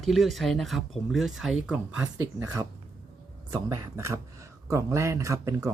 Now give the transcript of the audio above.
ที่เลือกใช้นะครับ ผมเลือกใช้กล่องพลาสติกนะครับ 2แบบนะครับ กล่องแรกนะครับเป็นกล่อง